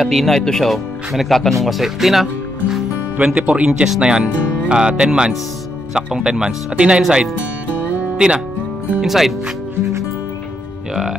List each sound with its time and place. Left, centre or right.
0.0 s speech: centre
3.3 s speech: right
3.6 s speech: centre